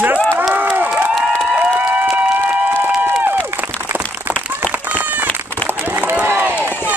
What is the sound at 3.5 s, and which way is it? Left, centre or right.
Applause, right.